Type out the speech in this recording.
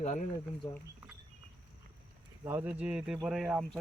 झालेलं आहे तुमचं. जाऊ दे, जे ते बरं आहे आमचा.